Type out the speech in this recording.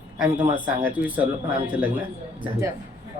आम्ही तुम्हाला सांगायचं विसरलो, पण आमचं लग्न झालं.